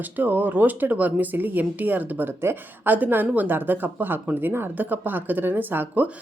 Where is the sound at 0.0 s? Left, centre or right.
Right.